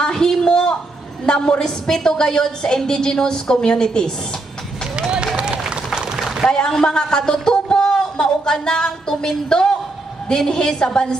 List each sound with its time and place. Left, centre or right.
0.0 s a sound: centre
1.2 s a woman's voice: left
5.1 s run: right
6.5 s a woman's voice: centre